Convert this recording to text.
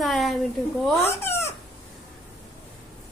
आया है मिट्टू को।